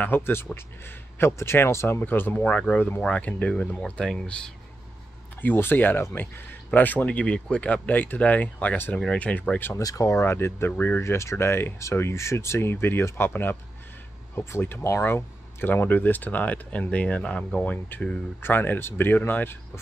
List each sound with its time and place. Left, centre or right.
0.0 s speech: left; by 4.4 s centre
5.4 s speech: left
9.8 s speech: left; by 17.7 s centre
18.4 s speech: left